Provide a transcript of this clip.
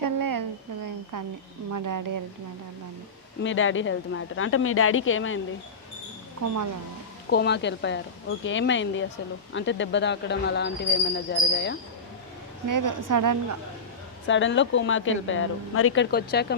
Health ఇంకా అన్ని మా daddy health matter అన్నీ. మీ daddy health matter అంటే మీ డాడీకి ఏమైంది? కోమాలో. కోమాకి వెళ్ళిపోయారు. ఓకే, ఏమైంది అసలు? అంటే దెబ్బ తాకడం అలాంటివి ఏమైనా జరిగాయా? లేదు, సడన్గా. సడన్లో కోమాకి వెళ్ళిపోయారు. మరి ఇక్కడికి వచ్చాక?